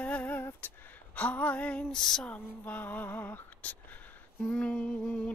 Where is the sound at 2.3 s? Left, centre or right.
Left.